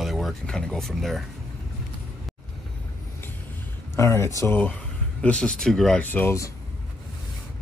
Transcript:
They work and kind of go from there. All right, so this is two garage sales.